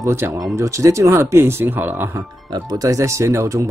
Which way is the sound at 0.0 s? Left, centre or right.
Right.